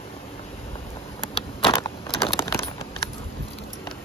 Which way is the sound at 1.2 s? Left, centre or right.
Centre.